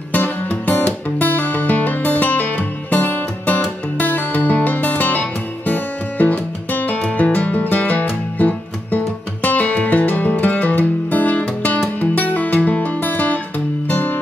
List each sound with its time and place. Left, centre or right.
0.1 s music: left